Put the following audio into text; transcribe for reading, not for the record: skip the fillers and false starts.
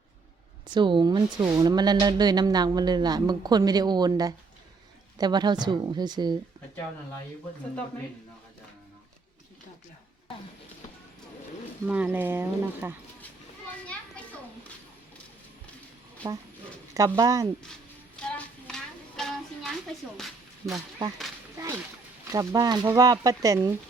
สูงมันสูงแล้วมันเลยน้ำหนักมันเลยหลายบางคนไม่ได้โอนได้ แต่ว่าเท่าสูงซื่อ พระเจ้าน่ะไรเบิดมือเว้นเนาะพระเจ้าน่ะเนาะ ๆมาแล้วนะคะ ไป กลับบ้าน กำลังสิย่างไปส่ง บอกไป ใช่ กลับบ้านเพราะว่าป้าแตน